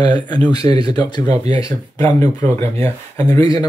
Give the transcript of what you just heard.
A new series of Dr. Rob, yeah, it's a brand new programme, yeah. And the reason